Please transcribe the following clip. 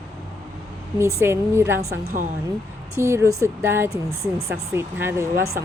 มีเซนส์มีลางสังหรณ์ที่รู้สึกได้ถึงสิ่งศักดิ์สิทธิ์นะคะหรือว่าสัม